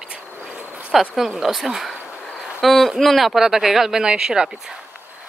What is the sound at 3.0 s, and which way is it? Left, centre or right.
Speech, centre.